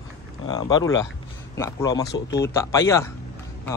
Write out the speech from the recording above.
Barulah nak keluar masuk tu tak payah.